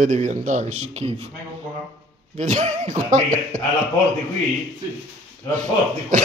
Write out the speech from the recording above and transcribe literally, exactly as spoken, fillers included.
Devi andare, schifo. Vengo qua. Vieni qua. Ah, la porti qui? Sì. La porti qua.